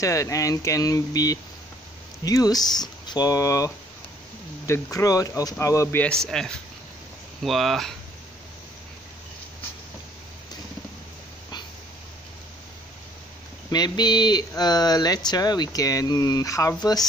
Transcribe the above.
And can be used for the growth of our BSF. Wow. Maybe later we can harvest.